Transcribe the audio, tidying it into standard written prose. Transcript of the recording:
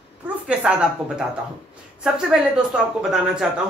Proof के साथ आपको बताता हूं। सबसे पहले दोस्तों आपको बताना चाहता हूं।